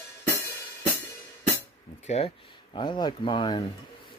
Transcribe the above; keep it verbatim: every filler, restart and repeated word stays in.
Okay, I like mine.